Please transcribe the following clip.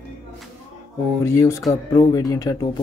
और ये उसका प्रो वेरिएंट है, टॉप।